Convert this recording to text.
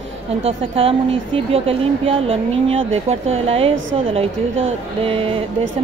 Entonces cada municipio que limpia, los niños de cuarto de la ESO, de los institutos de ese